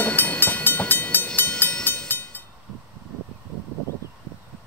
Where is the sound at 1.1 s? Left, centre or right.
Left.